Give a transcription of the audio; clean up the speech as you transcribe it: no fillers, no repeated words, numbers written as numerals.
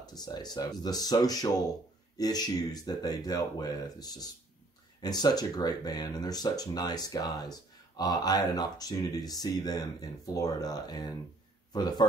To say. So the social issues that they dealt with, it's just, and such a great band, and they're such nice guys. I had an opportunity to see them in Florida, and for the first